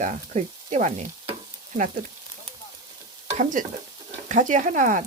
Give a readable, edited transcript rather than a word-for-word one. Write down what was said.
거의 떼왔네요. 하나 뜯. 감자 가지 하나.